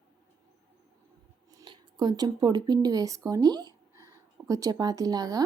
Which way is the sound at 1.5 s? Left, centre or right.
Centre.